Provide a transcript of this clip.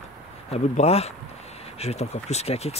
À bout de bras, je vais être encore plus claqué que